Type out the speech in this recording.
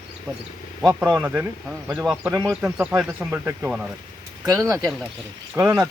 पद्धत. वापरावं ना त्यांनी? हां. म्हणजे वापरल्यामुळे त्यांचा फायदा 100% होणार आहे. कळलं ना त्यांना परत. कळलं ना.